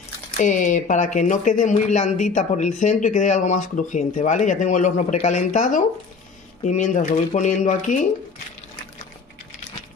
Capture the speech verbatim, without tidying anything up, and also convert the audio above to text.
Eh, para que no quede muy blandita por el centro y quede algo más crujiente, ¿vale? Ya tengo el horno precalentado y mientras lo voy poniendo aquí.